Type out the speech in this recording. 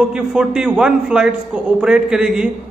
कि 41 फ्लाइट्स को ऑपरेट करेगी।